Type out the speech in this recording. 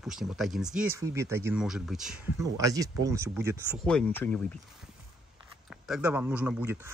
Допустим, вот один здесь выбит, один может быть, ну, а здесь полностью будет сухое, ничего не выбит. Тогда вам нужно будет